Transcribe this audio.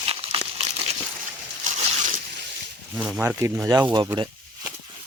હમણાં માર્કેટમાં જવું આપણે.